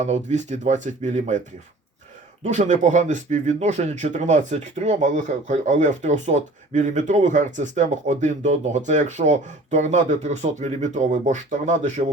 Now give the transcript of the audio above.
220 мм. Дуже непогане співвідношення 14 к 3, але в 300 мм артсистемах 1 до 1. Це якщо торнадо 300 мм, бо ж торнадо ще в